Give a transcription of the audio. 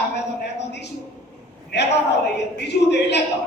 અમે તો નેનો દઈશું, નેનો ન લઈએ, બીજું દે. એટલે.